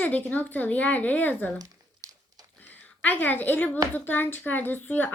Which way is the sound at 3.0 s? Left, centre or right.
Left.